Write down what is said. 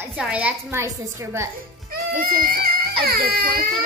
Sorry, that's my sister, but this is a decor for